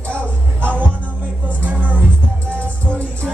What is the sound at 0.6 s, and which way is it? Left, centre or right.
Music, right.